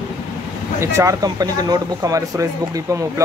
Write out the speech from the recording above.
ये चार कंपनी के नोटबुक हमारे सुरेश बुक डिपो में उपलब्ध।